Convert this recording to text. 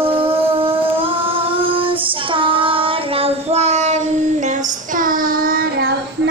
Star of wonder, star of